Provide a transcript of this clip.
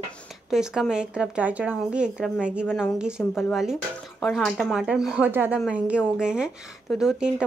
तो इसका मैं एक तरफ चाय चढ़ाऊँगी, एक तरफ मैगी बनाऊँगी सिंपल वाली। और हाँ, टमाटर बहुत ज़्यादा महंगे हो गए हैं, तो 2-3।